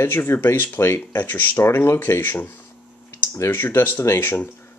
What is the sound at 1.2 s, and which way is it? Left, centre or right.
Speech, left.